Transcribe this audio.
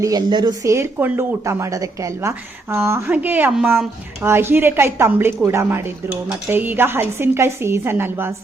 ಎಲ್ಲರೂ ಸೇರಿಕೊಂಡು ಊಟ ಮಾಡೋದಕ್ಕೆ ಅಲ್ವಾ. ಹಾಗೆ ಅಮ್ಮ ಹೀರೆಕಾಯಿ ತಂಬಳಿ ಕೂಡ ಮಾಡಿದ್ರು. ಮತ್ತು ಈಗ ಹಲಸಿನಕಾಯಿ ಸೀಸನ್ ಅಲ್ವಾ.